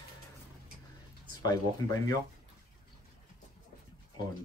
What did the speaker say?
2 Wochen bei mir. Und